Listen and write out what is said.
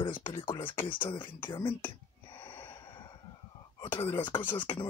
Películas que esta, definitivamente. Otra de las cosas que no me